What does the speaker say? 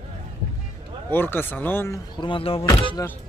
Orqa salon, hurmatli obunachilar.